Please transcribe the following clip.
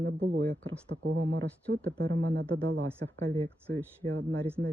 Не було якраз такого морозцю. Тепер у мене додалася в колекцію ще одна.